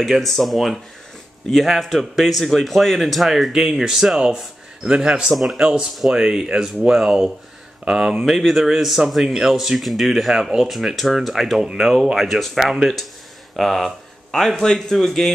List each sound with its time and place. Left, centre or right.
0.0 s a man's voice: centre
5.3 s a man's voice: centre
5.6 s a man's voice: centre